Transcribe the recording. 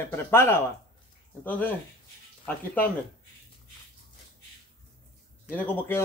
Prepara, va. Entonces, aquí está, miren. Miren cómo queda.